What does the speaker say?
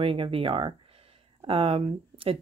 A VR. It